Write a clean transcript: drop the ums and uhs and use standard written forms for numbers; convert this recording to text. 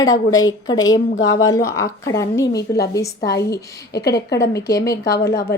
కూడా ఎక్కడ ఏం కావాలో అక్కడ అన్నీ మీకు లభిస్తాయి. ఎక్కడెక్కడ మీకు ఏమేమి కావాలో అవన్నీ.